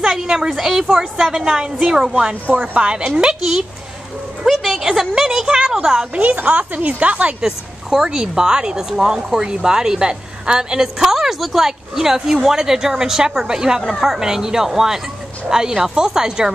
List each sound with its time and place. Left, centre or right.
0.1 s a woman's voice: centre
3.3 s a woman's voice: centre
6.1 s a woman's voice: right
7.4 s speech: centre